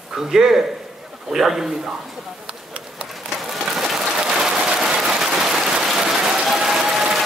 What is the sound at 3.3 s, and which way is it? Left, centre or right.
Train, centre.